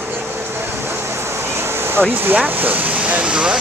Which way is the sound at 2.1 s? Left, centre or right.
Right.